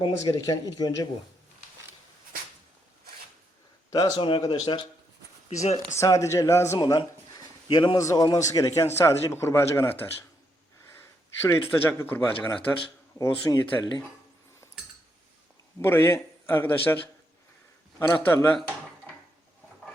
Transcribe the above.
Yapmamız gereken ilk önce bu. Daha sonra arkadaşlar, bize sadece lazım olan, yanımızda olması gereken sadece bir kurbağacık anahtar. Şurayı tutacak bir kurbağacık anahtar olsun, yeterli. Burayı arkadaşlar anahtarla.